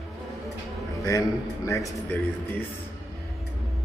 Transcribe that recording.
And then next there is this.